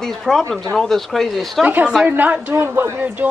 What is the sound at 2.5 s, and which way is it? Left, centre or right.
Speech, right.